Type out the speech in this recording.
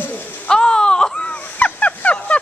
Oh!